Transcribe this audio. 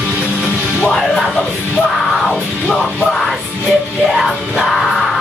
Мой разум спал, но постепенно.